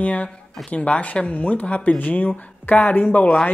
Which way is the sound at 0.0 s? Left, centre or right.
Left.